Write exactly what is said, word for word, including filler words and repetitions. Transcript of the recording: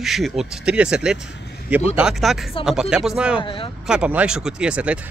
Starejši od trideset let je bolj tak, tak, ampak te poznajo. Ja. Kaj pa mlajši kot trideset let?